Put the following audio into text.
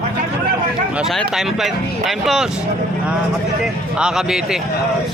Saan time post? Cavite. Ah, Cavite.